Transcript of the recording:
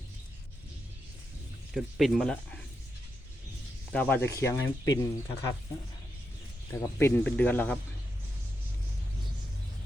จนปิ่นหมดแล้ว กะว่าจะเคียงให้มันปิ่นคักๆ แต่ก็ปิ่นเป็นเดือนแล้วครับ